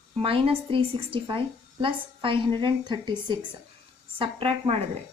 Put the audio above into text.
Minus 365 plus 536 subtract ಮಾಡಿದ್ರೆ.